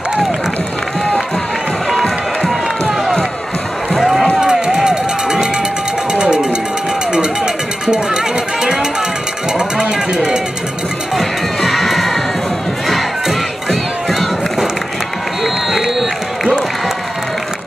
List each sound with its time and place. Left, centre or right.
4.4 s run: right
6.1 s a sound: right
7.1 s music: right
9.5 s a sound: right
11.1 s crowd: centre
15.4 s run: centre